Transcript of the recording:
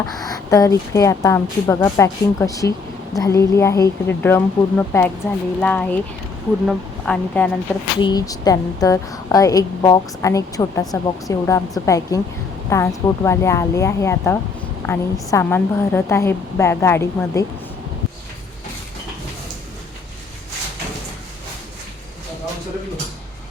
तर इकडे आता आमची बघा पॅकिंग कशी झालेली आहे. इकडे ड्रम पूर्ण पॅक झालेला आहे पूर्ण आणि त्यानंतर फ्रीज, त्यानंतर एक बॉक्स आणि एक छोटासा बॉक्स, एवढं आमचं पॅकिंग. ट्रान्सपोर्टवाले आले आहे आता आणि सामान भरत आहे गाडीमध्ये.